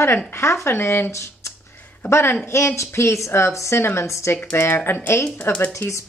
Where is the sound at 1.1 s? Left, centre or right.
Left.